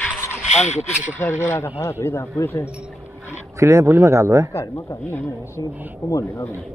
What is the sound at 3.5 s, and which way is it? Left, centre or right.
Speech, right.